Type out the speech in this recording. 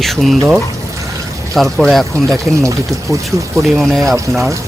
সুন্দর। তারপরে এখন দেখেন নদীতে প্রচুর পরিমাণে আপনার।